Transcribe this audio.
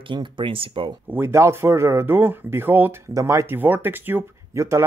Principle. Without further ado, behold the mighty vortex tube utilized.